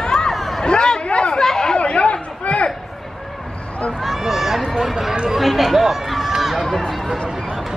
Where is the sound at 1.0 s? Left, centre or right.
Left.